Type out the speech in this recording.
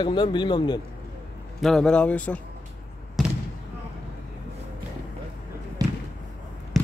Takımdan bilmiyorum diyorsun. Lan Ömer abiye sor.